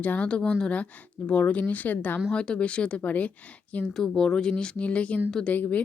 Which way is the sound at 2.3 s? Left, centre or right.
Centre.